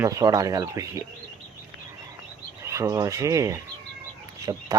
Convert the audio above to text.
చూడాలి కలిపి చూసి చెప్తా.